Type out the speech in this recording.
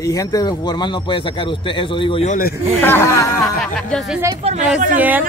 Y gente formal no puede sacar usted, eso digo yo. Yo sí soy formal, por lo menos.